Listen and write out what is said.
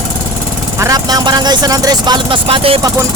Harap ng Barangay San Andres, Balud Masbate, papunta.